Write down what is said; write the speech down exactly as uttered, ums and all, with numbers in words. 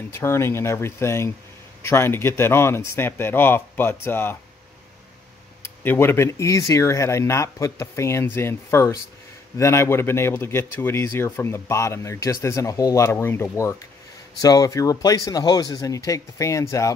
And turning and everything, trying to get that on and snap that off. But uh, it would have been easier had I not put the fans in first. Then I would have been able to get to it easier from the bottom. There just isn't a whole lot of room to work. So if you're replacing the hoses and you take the fans out,